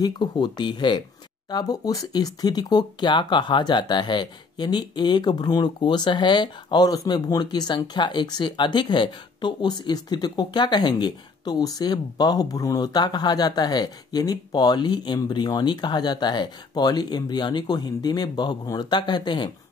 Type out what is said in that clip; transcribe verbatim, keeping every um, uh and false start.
होती है तब उस स्थिति को क्या कहा जाता है? यानी एक भ्रूण कोश है और उसमें भ्रूण की संख्या एक से अधिक है तो उस स्थिति को क्या कहेंगे? तो उसे बहुभ्रूणता कहा जाता है, यानी पॉली एम्ब्रियोनी कहा जाता है। पॉली एम्ब्रियोनी को हिंदी में बहुभ्रूणता कहते हैं।